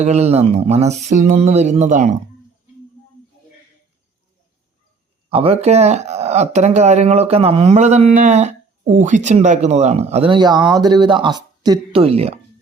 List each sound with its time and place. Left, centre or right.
0.0 s speech: right
5.3 s speech: right